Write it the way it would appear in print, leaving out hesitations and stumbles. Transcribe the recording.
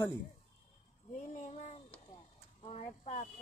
खाली। भी नहीं मानता हमारे पापा।